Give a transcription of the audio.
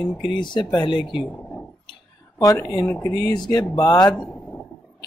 Increase से पहले की हो, और इंक्रीज़ के बाद।